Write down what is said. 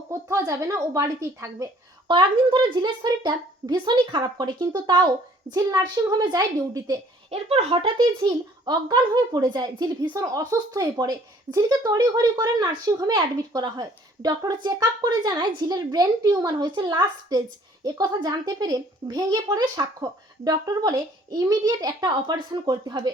কোথাও যাবে না, ও বাড়িতেই থাকবে। কয়েকদিন ধরে ঝিলের শরীরটা ভীষণই খারাপ করে, কিন্তু তাও ঝিল নার্সিংহোমে যায় ডিউটিতে। এরপর হঠাৎই ঝিল অজ্ঞান হয়ে পড়ে যায়। ঝিল ভীষণ অসুস্থ হয়ে পড়ে। ঝিলকে তড়িঘড়ি করে নার্সিংহোমে অ্যাডমিট করা হয়। Doctor check up করে জানায় ঝিলের ব্রেন টিউমার হয়েছে, লাস্ট স্টেজ। একথা জানতে পেরে ভেঙে পড়ে সাক্ষ্য। ডক্টর বলে ইমিডিয়েট একটা অপারেশন করতে হবে।